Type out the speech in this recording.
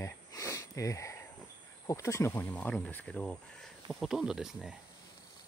北杜市の方にもあるんですけど、ほとんどですね。